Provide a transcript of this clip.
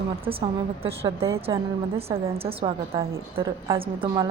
समर्थ स्वामी भक्त श्रद्धा या चॅनलमध्ये सगळ्यांचं स्वागत आहे. तर आज मी तुम्हाला